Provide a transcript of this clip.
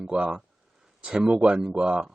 과 재무관과.